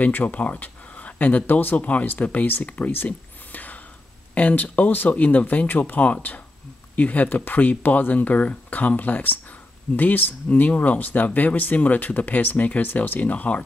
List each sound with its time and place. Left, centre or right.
0.0 s speech: left
3.1 s a sound: left
4.4 s speech: left